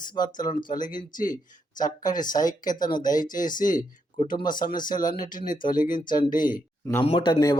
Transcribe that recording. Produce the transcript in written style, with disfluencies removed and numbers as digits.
మనస్పర్ధలను తొలగించి చక్కటి సైక్యతను దయచేసి కుటుంబ సమస్యలన్నిటినీ తొలగించండి. నమ్ముట నీ.